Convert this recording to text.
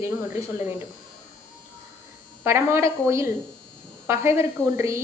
ஏதேனும் ஒன்றை சொல்ல வேண்டும். படமாட கோயில் பகைவருக்கு ஒன்றி.